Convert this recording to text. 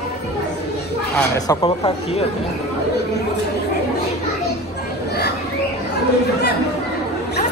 Ah, é só colocar aqui, ó.